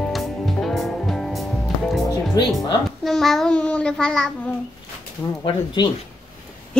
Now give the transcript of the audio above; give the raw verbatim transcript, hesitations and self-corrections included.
What you doing, Mom? No, বাবা মুলে ফেলাবো। What are you doing?